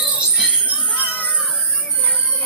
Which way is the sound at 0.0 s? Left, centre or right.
Right.